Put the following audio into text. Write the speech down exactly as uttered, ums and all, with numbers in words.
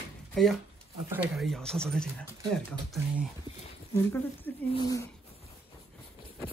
はいよ。あったかいからいいよ。外出てみな。はい、ありがとうね。ありがとうね。